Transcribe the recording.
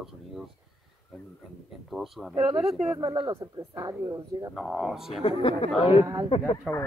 Unidos, en todo Sudamérica. Pero no le pides mal a los empresarios. Llega No, siempre. Ya, chavo.